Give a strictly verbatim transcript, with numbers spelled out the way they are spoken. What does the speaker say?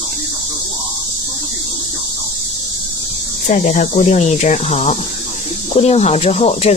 再给它固定一针，好，固定好之后，这。